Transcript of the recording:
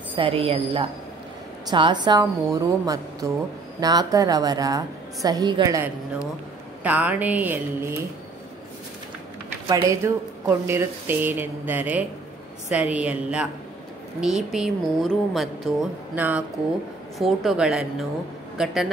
ಸರಿಯಲ್ಲ. ಚಾಸಾ 3 ಮತ್ತು 4ರವರ ಸಹಿಗಳನ್ನು ಠಾಣೆಯಲ್ಲಿ ಪಡೆದುಕೊಂಡಿರುತ್ತೇನೆಂದರೆ ಸರಿಯಲ್ಲ. ನಿಪಿ 3 ಮತ್ತು 4 ಫೋಟೋಗಳನ್ನು ಘಟನಾ.